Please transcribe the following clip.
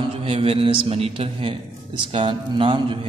जो है wellness monitor है। इसका नाम जो है।